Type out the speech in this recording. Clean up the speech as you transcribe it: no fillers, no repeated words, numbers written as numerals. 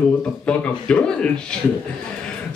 What the fuck I'm doing and shit.